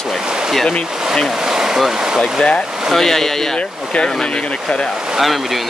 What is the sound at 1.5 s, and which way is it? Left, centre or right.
Speech, centre.